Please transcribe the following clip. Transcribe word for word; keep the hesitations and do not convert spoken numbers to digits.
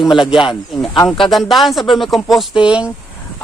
Malagyan. Ang kagandahan sa vermicomposting,